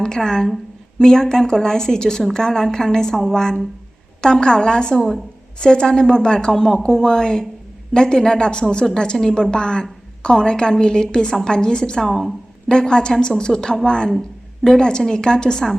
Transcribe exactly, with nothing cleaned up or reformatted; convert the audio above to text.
ครั้ง มียอดการกดไลค์ สี่จุดศูนย์เก้า ล้านครั้งใน สอง วัน ตามข่าวล่าสุด เซียวจ้านในบทบาทของหมอกู้เว่ยได้ติดอันดับสูงสุดดัชนีบทบาทของรายการวีลิสปี สองพันยี่สิบสอง ได้คว้าแชมป์สูงสุด Top One ด้วยดัชนี เก้าจุดสาม